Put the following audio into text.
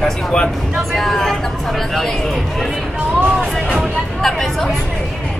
Casi 4. O sea, estamos hablando de 30 pesos.